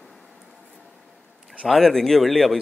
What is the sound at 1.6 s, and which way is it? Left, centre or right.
Speech, centre.